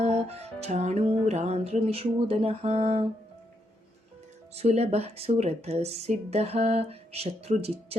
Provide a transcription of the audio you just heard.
चाणूरान्ध्रनिषूदनः. सुलभः सुव्रतः सिद्धः शत्रुजिच्च.